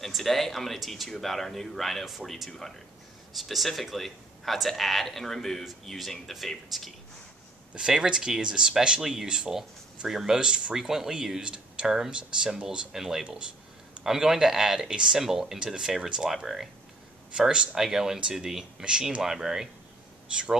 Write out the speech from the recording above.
And today I'm going to teach you about our new Rhino 4200, specifically how to add and remove using the favorites key. The favorites key is especially useful for your most frequently used terms, symbols, and labels. I'm going to add a symbol into the favorites library. First, I go into the machine library, scroll